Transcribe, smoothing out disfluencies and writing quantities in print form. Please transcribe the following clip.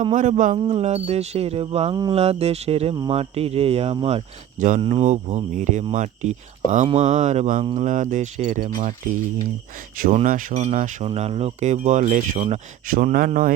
আমার বাংলাদেশের, বাংলাদেশের মাটি রে আমার জন্মভূমির মাটি, আমার বাংলাদেশের মাটি। সোনা সোনা সোনা লোকে বলে সোনা, সোনা নয়।